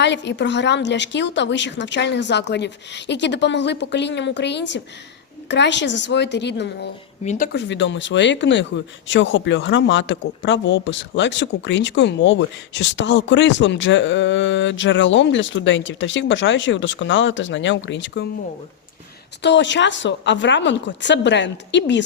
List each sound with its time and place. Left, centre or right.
0.0 s speech: left
7.3 s speech: left
19.4 s speech: left